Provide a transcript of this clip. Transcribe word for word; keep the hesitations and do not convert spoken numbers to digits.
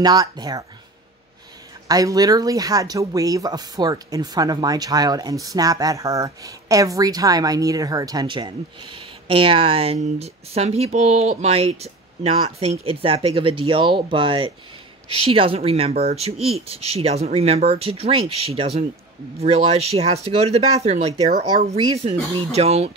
Not there. I literally had to wave a fork in front of my child and snap at her every time I needed her attention. And some people might not think it's that big of a deal, but she doesn't remember to eat. She doesn't remember to drink. She doesn't realize she has to go to the bathroom. Like, there are reasons we don't